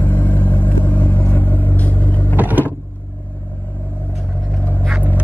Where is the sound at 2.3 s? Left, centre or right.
Right.